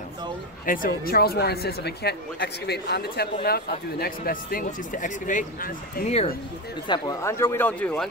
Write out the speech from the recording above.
And so Charles Warren says, if I can't excavate on the Temple Mount, I'll do the next best thing, which is to excavate near the temple. Under we don't do.